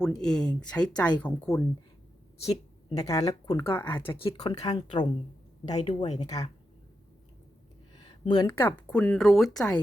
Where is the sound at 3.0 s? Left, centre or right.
Centre.